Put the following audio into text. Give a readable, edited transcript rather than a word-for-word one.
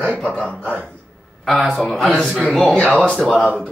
ないパターンない？ああ、その嵐君に合わせて笑うと。